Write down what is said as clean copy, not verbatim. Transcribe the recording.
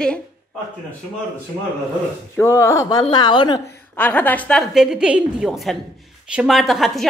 Bak yine şımardı şımardı arkadaşlar. Yo vallahi onu arkadaşlar dedi deyin diyorsun sen. Şımardı Hatice.